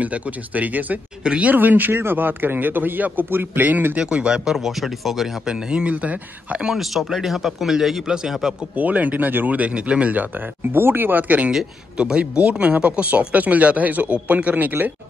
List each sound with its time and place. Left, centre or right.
0.0 s a man's voice: right
4.0 s a man's voice: centre
5.4 s speech: centre
6.7 s a man's voice: centre
8.7 s speech: right
10.7 s a man's voice: right